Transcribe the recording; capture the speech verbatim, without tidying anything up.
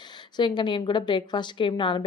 So ఇంకా నేను కూడా బ్రేక్ఫాస్ట్కి ఏం నానబె.